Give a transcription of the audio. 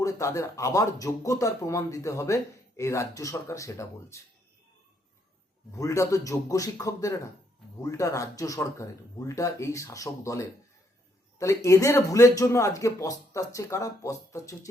করে তাদের আবার যোগ্যতার প্রমাণ দিতে হবে, এই রাজ্য সরকার সেটা বলছে। ভুলটা তো যোগ্য শিক্ষকদের না, ভুলটা রাজ্য সরকারের, ভুলটা এই শাসক দলের। তাহলে এদের ভুলের জন্য আজকে পস্তাচ্ছে কারা? পস্তাচ্ছে হচ্ছে।